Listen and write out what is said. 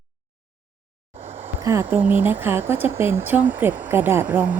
ค่ะตรงนี้นะคะก็จะเป็นช่องเก็บกระดาษรอง